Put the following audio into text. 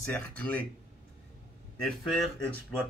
Encercler et faire exploiter.